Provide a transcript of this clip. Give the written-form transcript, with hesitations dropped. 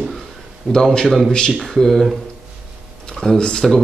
Udało mu się ten wyścig z tego.